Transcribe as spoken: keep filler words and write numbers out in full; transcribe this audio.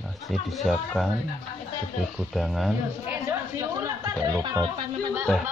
Nasi disiapkan, diberi kudangan, tidak lupa teh.